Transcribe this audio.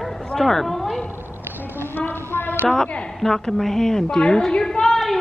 Storm. Stop knocking my hand, dude.